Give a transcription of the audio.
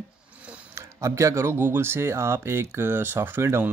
अब क्या करो, गूगल से आप एक सॉफ्टवेयर डाउनलोड।